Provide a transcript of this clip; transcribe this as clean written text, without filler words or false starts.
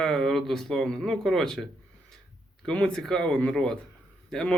Родословна. Ну, коротше, кому цікаво, народ. Я можу.